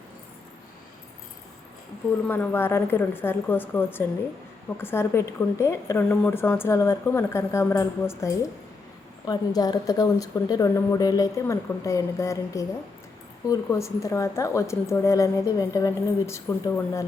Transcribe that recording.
పూలు మనం వారానికి 2 సార్లు కోసుకోవచ్చండి. ఒకసారి పెట్టుకుంటే 2-3 సంవత్సరాల వరకు మన కనకాంబరాలు పూస్తాయి. వాటిని జాగ్రత్తగా ఉంచుకుంటే 2-3 ఏళ్ళు అయితే మనకు ఉంటాయండి గ్యారంటీగా. పూలు కోసిన తర్వాత వచ్చిన తొడియాలు అనేది వెంట వెంటనే విరుచుకుంటూ ఉండాలి.